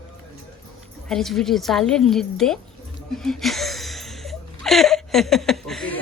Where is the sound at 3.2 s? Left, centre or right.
Centre.